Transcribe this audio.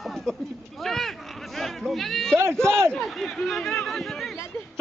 Seul, seul.